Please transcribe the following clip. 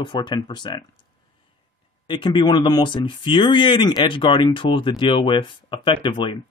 before 10%. It can be one of the most infuriating edgeguarding tools to deal with effectively.